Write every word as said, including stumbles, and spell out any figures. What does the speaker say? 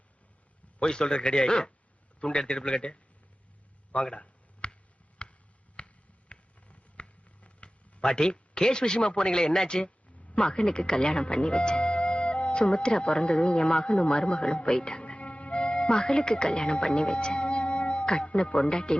போய் சொல்றதுக்கு ரெடி ஆயிக்க. துண்டு எடுத்து இடுப்புல கட்டு. வாங்கடா. பாட்டி, கேஸ் விஷயமா போனீங்களே, என்னாச்சு? மகனுக்கு கல்யாணம் பண்ணி வச்சேன். சுமித்ரா பிறந்ததும் என் மகனும் மருமகளும் போயிட்டாங்க. மகளுக்கு கல்யாணம் பண்ணி வச்சேன். கட்டின பொண்டாட்டி.